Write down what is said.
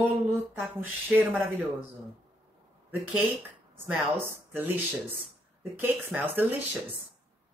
O bolo tá com cheiro maravilhoso. The cake smells delicious. The cake smells delicious.